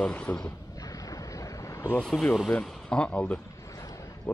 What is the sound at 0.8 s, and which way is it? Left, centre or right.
Boat, left.